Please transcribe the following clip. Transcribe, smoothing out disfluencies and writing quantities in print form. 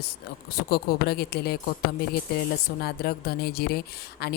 सुकं खोबरं घेतलेलं आहे, कोथिंबीर घेतलेलं आहे, लसूण, अद्रक, धने, जिरे आणि.